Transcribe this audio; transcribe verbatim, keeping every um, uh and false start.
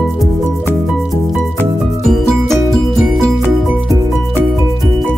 (no speech)